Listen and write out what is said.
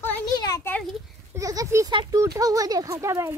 कोई नहीं रहता अभी, उधर का शीशा टूटा हुआ देखा था मैंने।